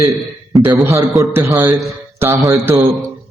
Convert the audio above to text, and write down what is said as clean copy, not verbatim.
ব্যবহার করতে হয় তা হয়তো।